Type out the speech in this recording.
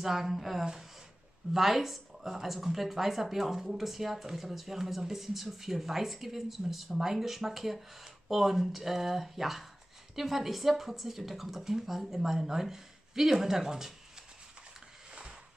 Sagen, weiß, also komplett weißer Bär und rotes Herz. Aber ich glaube, das wäre mir so ein bisschen zu viel weiß gewesen, zumindest für meinen Geschmack hier. Und ja, den fand ich sehr putzig und der kommt auf jeden Fall in meinen neuen Videohintergrund.